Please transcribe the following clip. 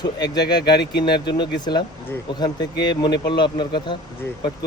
এক জায়গায় গাড়ি কেনার জন্য গেছিলাম, ওখান থেকে মনে পড়লো আপনার কথা। ফট।